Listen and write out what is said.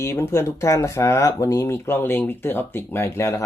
เพื่อนๆทุกท่านนะครับ วันนี้มีกล้องเล็ง Victor Optic มาอีกแล้วนะครั